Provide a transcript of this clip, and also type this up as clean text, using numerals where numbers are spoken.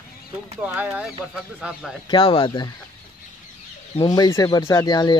तुम तो आए आए, बरसात भी साथ लाए। क्या बात है, मुंबई से बरसात यहाँ ले।